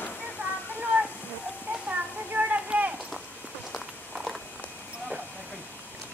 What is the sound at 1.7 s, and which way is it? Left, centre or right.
Clip-clop, right.